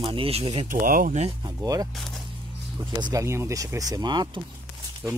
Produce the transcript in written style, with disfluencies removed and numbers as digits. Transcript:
Manejo eventual, né? Agora, porque as galinhas não deixam crescer mato. Eu